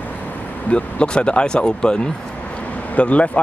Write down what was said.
Looks like the eyes are open. The left eye.